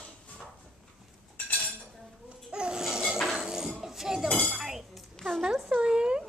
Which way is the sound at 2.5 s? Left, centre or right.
Centre.